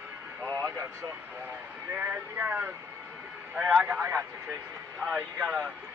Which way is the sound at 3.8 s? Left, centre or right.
Right.